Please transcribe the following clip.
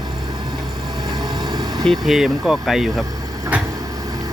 ที่เทมันก็ไกลอยู่ครับ